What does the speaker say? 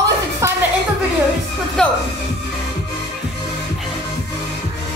It's time to end the video. Let's go.